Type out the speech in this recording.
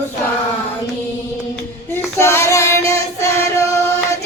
સ્વામી. શરણ સરોજ.